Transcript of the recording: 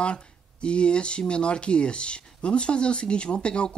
E este menor que este. Vamos fazer o seguinte, vamos pegar o